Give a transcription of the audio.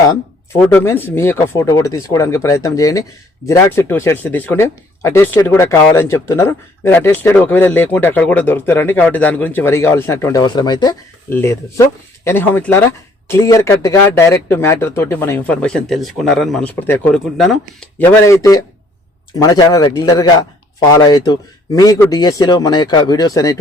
Photo means మీ యొక్క photo కూడా తీసుకోవడానికి ప్రయత్నం చేయండి. జిరాక్స్ 2 సెట్స్ తీసుకోండి. అటెస్టెడ్ కూడా కావాలని చెప్తున్నారు. మీరు అటెస్టెడ్ ఒకవేళ లేకుంటే అక్కడ కూడా దొరుకుతారండి. కాబట్టి దాని గురించి వరి కావాల్సినటువంటి అవసరం అయితే లేదు. సో ఎనీహౌ మిత్రులారా, క్లియర్ కట్గా డైరెక్ట్ మ్యాటర్ తోటి మన ఇన్ఫర్మేషన్ తెలుసుకున్నారని మనస్ఫూర్తిగా కోరుకుంటున్నాను. ఎవరైతే మన ఛానల్ రెగ్యులర్గా ఫాలో అవుతూ మీకు డిఎస్సిలో మన యొక్క వీడియోస్ అనేటువంటి